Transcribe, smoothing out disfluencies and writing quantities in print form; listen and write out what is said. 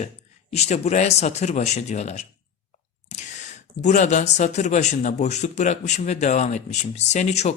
İşte buraya satır başı diyorlar. Burada satır başında boşluk bırakmışım ve devam etmişim. Seni çok.